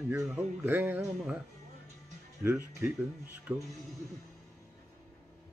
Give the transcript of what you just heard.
Your whole damn life just keeping score.